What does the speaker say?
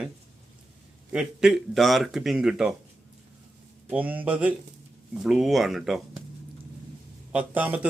8 dark pink കേട്ടോ. 9 blue ആണ് കേട്ടോ. 10-ാമത്തെ.